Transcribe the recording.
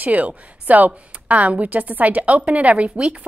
So we've just decided to open it every week for